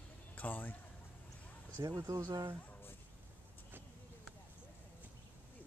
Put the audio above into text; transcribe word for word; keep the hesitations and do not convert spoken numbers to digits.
Calling. Is that what those are?